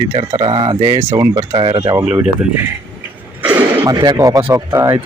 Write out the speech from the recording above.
ಇರ್ತಾರ, ಅದೇ ಸೌಂಡ್ ಬರ್ತಾ ಇರುತ್ತೆ ಯಾವಾಗಲೂ ವಿಡಿಯೋದಲ್ಲಿ. ಮತ್ತೆ ಯಾಕೆ ವಾಪಸ್ ಹೋಗ್ತಾ ಇತ್ತು.